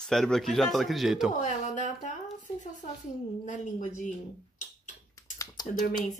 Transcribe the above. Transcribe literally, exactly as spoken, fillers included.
Cérebro aqui já tá daquele jeito. Boa, ela dá até uma sensação assim na língua de dormência.